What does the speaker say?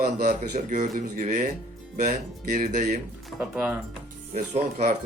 Anda arkadaşlar gördüğümüz gibi ben gerideyim Papağan. Ve son kartım.